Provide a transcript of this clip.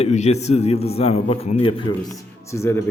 Ücretsiz yıldızname bakımını yapıyoruz. Sizlere.